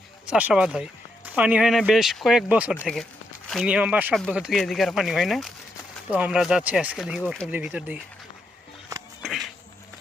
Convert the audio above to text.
চাষাবাদ হয়। পানি হয় না বেশ কয়েক বছর থেকে, মিনিমাম 5-7 বছর থেকে এদিকে আর পানি হয় না। তো আমরা যাচ্ছি আজকে দেখি ওখান ভিতর দিকে।